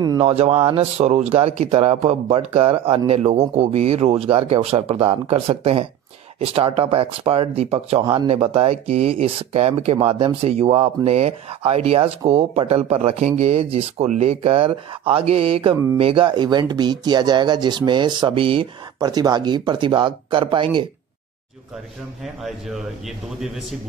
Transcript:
नौजवान स्वरोजगार की तरफ बढ़कर अन्य लोगों को भी रोजगार के अवसर प्रदान कर सकते हैं। स्टार्टअप एक्सपर्ट दीपक चौहान ने बताया कि इस कैंप के माध्यम से युवा अपने आइडियाज़ को पटल पर रखेंगे, जिसको लेकर आगे एक मेगा इवेंट भी किया जाएगा, जिसमें सभी प्रतिभागी प्रतिभाग कर पाएंगे। जो कार्यक्रम है आज ये 2 दिवसीय।